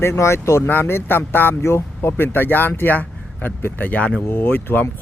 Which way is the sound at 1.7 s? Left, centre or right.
Left.